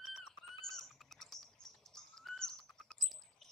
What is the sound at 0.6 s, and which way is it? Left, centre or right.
Bird, centre.